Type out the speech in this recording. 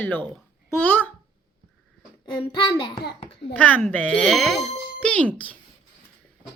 Yellow. Bu Pembe. Pembe. Pink.